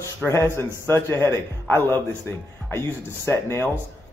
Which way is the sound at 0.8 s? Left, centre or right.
Left.